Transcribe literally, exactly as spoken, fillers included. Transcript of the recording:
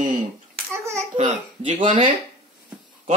ऊंट। हाँ जी, कौन है?